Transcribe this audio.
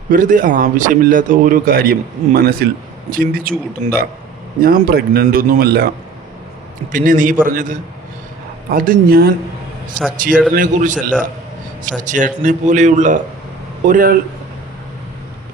വെറുതെ ആവശ്യമില്ലാത്ത ഓരോ കാര്യം മനസ്സിൽ ചിന്തിച്ചു കൂട്ടണ്ട. ഞാൻ പ്രഗ്നന്റ് ഒന്നുമല്ല. പിന്നെ നീ പറഞ്ഞത് അത് ഞാൻ സച്ചിയേട്ടനെ കുറിച്ചല്ല, സച്ചിയേട്ടനെ പോലെയുള്ള ഒരാൾ.